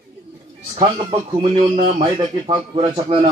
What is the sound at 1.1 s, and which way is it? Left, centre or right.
Speech, right.